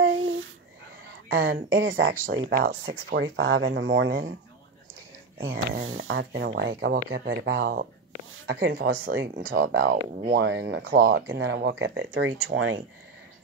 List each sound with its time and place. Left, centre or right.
0.0 s a sound: right
1.3 s speech: right
2.5 s speech: right
2.8 s speech: right
5.4 s speech: right